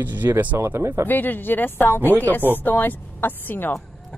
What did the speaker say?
De direção lá também, Fábio? Vídeo de direção, tem Muito questões assim, ó.